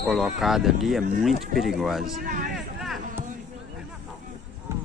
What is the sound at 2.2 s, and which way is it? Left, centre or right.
Speech, right.